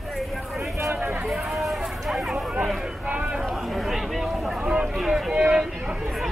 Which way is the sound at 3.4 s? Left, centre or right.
Centre.